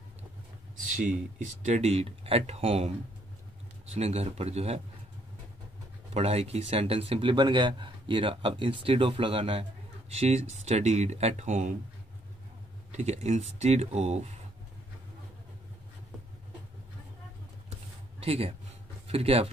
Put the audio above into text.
She studied at home, उसने घर पर जो है पढ़ाई की, सेंटेंस सिंपली बन गया ये रहा। अब इंस्टेड ऑफ लगाना है, she studied at home, ठीक है, इंस्टेड ऑफ, ठीक है। फिर क्या है?